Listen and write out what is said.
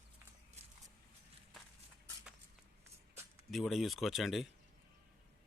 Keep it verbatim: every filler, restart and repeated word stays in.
ఇది కూడా చూసుకోవచ్చండి.